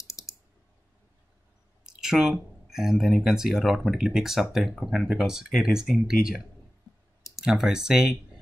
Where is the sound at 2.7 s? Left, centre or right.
Centre.